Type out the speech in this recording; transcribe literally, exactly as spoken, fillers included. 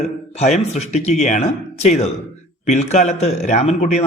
ഭയം സൃഷ്ടിക്കുകയാണ് ചെയ്തത്. പിൽക്കാലത്ത് രാമൻകുട്ടി.